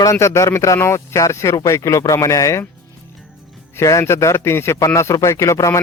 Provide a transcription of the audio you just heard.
बोकडांचा दर मित्रांनो 400 रुपये किलोप्रमाणे आहे. शेळ्यांचा दर 350 रुपये किलोप्रमाणे.